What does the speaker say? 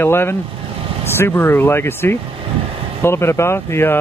11 Subaru Legacy. A little bit about it. The